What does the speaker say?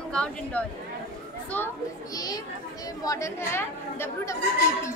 गांव डिंडौरी। सो ये मॉडल है WWTP।